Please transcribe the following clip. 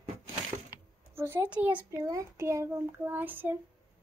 Вот это я сплела в первом классе.